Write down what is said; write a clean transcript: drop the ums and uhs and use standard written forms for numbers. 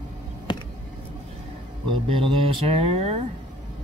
A little bit of this here.